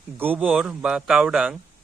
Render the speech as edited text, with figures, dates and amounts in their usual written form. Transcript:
গোবর বা কাউডাং।